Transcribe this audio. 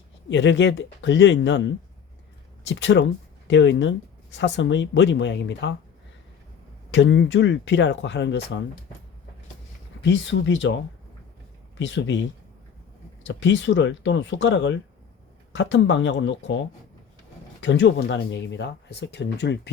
여러 개 걸려있는 집처럼 되어 있는 사슴의 머리 모양입니다. 견줄비라고 하는 것은 비수비죠. 비수비. 비수를 또는 숟가락을 같은 방향으로 놓고 견주어 본다는 얘기입니다. 그래서 견줄비.